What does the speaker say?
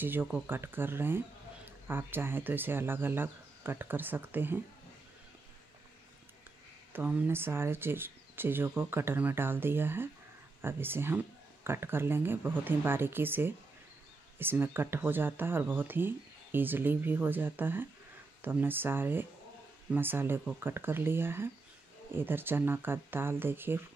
चीज़ों को कट कर रहे हैं। आप चाहें तो इसे अलग-अलग कट कर सकते हैं। तो हमने सारे चीज़ों को कटर में डाल दिया है। अब इसे हम कट कर लेंगे। बहुत ही बारीकी से इसमें कट हो जाता है और बहुत ही ईजिली भी हो जाता है। तो हमने सारे मसाले को कट कर लिया है। इधर चना का दाल देखिए।